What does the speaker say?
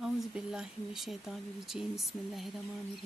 اعوذ باللہ من الشیطان الرجیم، بسم اللہ الرحمن الرحیم۔